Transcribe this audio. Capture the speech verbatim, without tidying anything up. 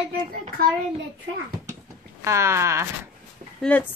There's a car in the track. Ah, let's.